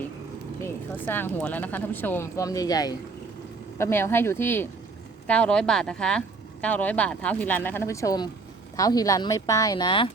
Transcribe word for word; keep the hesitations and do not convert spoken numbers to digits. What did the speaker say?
นี่เขาสร้างหัวแล้วนะคะท่านผู้ชมฟอร์มใหญ่ๆ ป้าแมวให้อยู่ที่ เก้าร้อย บาทนะคะ เก้าร้อย บาทเท้าฮิรันนะคะท่านผู้ชม เท้าฮิรันไม่ป้ายนะ